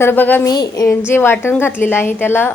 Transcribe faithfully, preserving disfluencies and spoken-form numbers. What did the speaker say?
तर बघा, मी जे वाटण घातलेलं आहे त्याला.